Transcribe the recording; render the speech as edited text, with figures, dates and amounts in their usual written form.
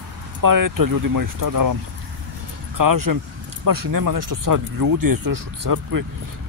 Pa eto, ljudi moji, šta da vam kažem, baš i nema nešto sad ljudi, još u crkvi.